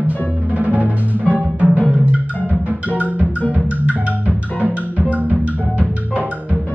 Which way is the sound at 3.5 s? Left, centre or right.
Right.